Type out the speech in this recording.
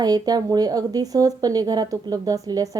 आहे, त्यामुळे अगदी सहजपणे घरात उपलब्ध असलेल्या.